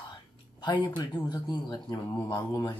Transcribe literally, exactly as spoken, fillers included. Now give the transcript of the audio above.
파인애플 조금 섞인 것 같지만 뭐 망고 맛이.